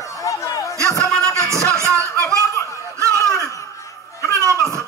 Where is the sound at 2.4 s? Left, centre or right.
Left.